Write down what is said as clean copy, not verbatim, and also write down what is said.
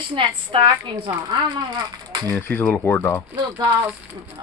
Fishnet stockings on. I don't know. Yeah, she's a little whore doll. Little dolls.